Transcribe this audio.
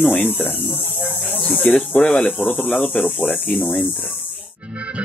No entra, ¿no? Si quieres, pruébale por otro lado, pero por aquí no entra.